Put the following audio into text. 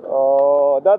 Oh,